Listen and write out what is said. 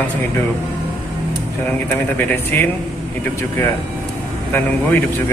Langsung hidup. Sekarang kita minta beresin, hidup juga. Kita nunggu, hidup juga.